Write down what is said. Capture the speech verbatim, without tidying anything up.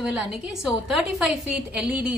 அன்னைக்கு so thirty five feet LED.